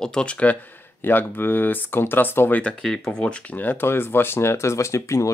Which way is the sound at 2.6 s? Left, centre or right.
Centre.